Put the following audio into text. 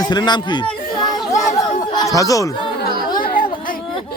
ছেলের নাম কি? সজল।